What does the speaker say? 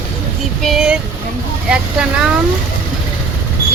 দ্বীপের একটা নাম।